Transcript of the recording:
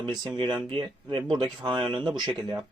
Bilsin VRAM diye ve buradaki fan ayarlarını da bu şekilde yaptım.